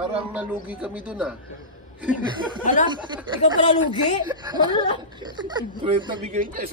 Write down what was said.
Parang nalugi kami dun ah. Hala, ikaw pala lugi? 30 bigay niya.